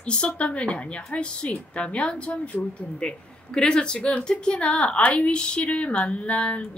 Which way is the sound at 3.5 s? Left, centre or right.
Centre.